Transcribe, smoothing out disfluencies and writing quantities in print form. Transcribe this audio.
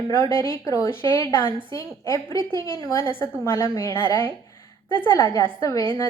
Embroidery, crochet, dancing, everything in one असं तुम्हाला मिळणार आहे. तर चला, जास्त वेळ न